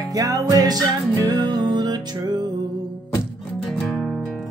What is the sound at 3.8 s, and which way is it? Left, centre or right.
Music, centre.